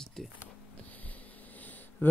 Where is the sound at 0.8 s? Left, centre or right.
Left.